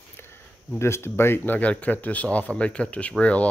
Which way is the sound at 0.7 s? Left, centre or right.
Left.